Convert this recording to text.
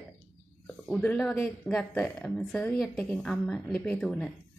උදුරලා වගේ ගත්ත සර්වියට් එකෙන් අම්මා ලිපේ තුන.